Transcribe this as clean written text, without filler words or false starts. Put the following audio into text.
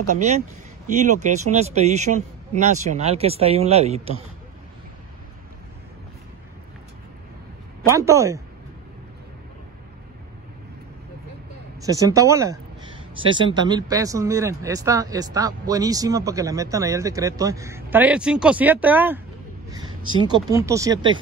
También. Y lo que es una Expedition nacional que está ahí a un ladito. ¿Cuánto es? 60 bolas. 60 mil pesos, miren. Esta está buenísima para que la metan ahí al decreto, ¿eh? Trae el 5.7, ¿ah? 5.7.